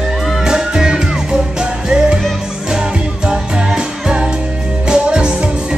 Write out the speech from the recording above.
Muerte mi fortaleza, mi fatalidad, corazón.